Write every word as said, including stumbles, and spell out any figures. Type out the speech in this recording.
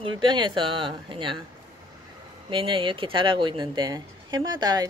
물병에서 그냥 매년 이렇게 자라고 있는데 해마다.